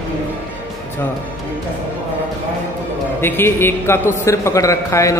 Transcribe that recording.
अच्छा देखिए, एक का तो सिर पकड़ रखा है।